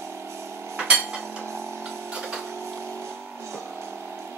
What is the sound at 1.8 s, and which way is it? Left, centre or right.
Music, centre.